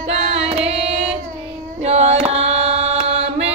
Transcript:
करे। राम।